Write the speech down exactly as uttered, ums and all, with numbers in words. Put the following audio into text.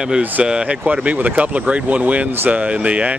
Who's uh, had quite a meet with a couple of grade one wins uh, in the